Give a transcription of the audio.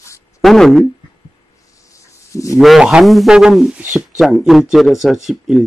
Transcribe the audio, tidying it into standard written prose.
오늘 요한복음 10장 1절에서